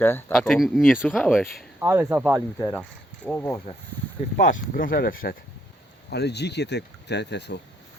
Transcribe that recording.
A ty nie słuchałeś. Ale zawalił teraz. O Boże. Ty patrz, w grążele wszedł. Ale dzikie te są.